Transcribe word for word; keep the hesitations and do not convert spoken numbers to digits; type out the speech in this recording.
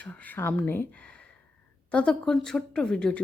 সামনে। ততক্ষণ ছোট্ট ভিডিওটি।